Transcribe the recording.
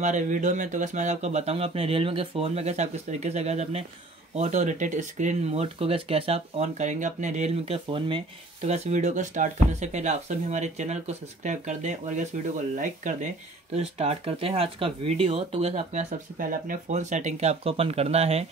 हमारे वीडियो में। तो गाइस मैं आपको बताऊंगा अपने रियलमी के फ़ोन में कैसे आप किस तरीके से गाइस अपने auto rotate screen mode को गाइस कैसे आप ऑन करेंगे अपने रियलमी के फ़ोन में। तो गाइस वीडियो को स्टार्ट करने से पहले आप सभी हमारे चैनल को सब्सक्राइब कर दें और गाइस वीडियो को लाइक कर दें। तो स्टार्ट करते हैं आज का वीडियो। तो गाइस आपको यहाँ सबसे पहले अपने फ़ोन सेटिंग के आपको ओपन करना है।